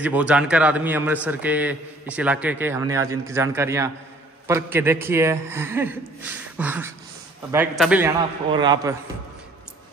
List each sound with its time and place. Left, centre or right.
0.0 s a man's voice: centre
8.5 s a man's voice: centre